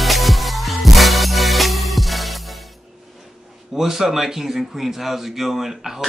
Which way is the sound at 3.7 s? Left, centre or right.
Centre.